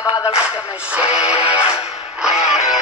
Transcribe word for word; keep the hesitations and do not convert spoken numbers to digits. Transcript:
By the record machine.